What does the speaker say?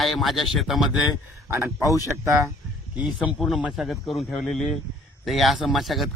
आहे माझ्या शेतामध्ये आणि पाहू शकता की ही संपूर्ण मशागत करून ठेवलेली आहे. तर हे असं मशागत.